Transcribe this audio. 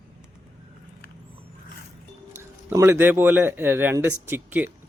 നമ്മൾ ഇതേപോലെ രണ്ട് സ്റ്റിക്ക്